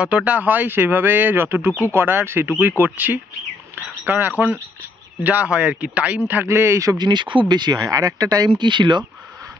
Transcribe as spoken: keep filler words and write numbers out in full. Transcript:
যতটা হয় সেভাবে যতটুকু করার সেটুকুই করছি, কারণ এখন যা হয় আর কি, টাইম থাকলে এইসব জিনিস খুব বেশি হয়। আর একটা টাইম কী ছিল।